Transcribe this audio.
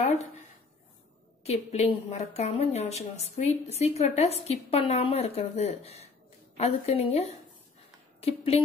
Kipling. மறக்காம ஞாபகம். சீக்ரெட்டை skip பண்ணாம இருக்கிறது, அதுக்கு நீங்க கிப்ளிங்.